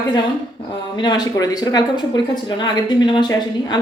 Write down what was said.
যেমন মিনামাসি করে দিয়েছিল, কালকে অবশ্য পরীক্ষা ছিল না, আগের দিন মিনামাসি আসেনি।